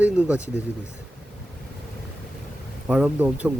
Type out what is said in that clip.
눈같이 내리고 있어요. 바람도 엄청.